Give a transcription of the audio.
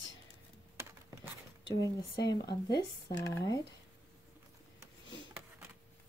Doing the same on this side.